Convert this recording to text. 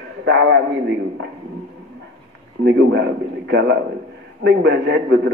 Tak alami niku. Niku Mbah Amin galak. Ning Mbah Zaid mboten.